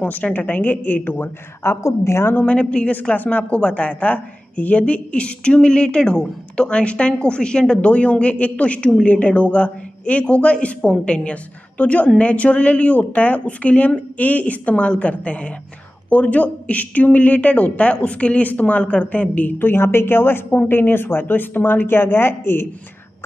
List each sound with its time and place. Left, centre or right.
0.0 s a woman's voice: left
1.6 s a woman's voice: left
2.3 s a woman's voice: left